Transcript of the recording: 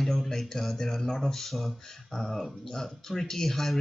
Out like there are a lot of pretty high.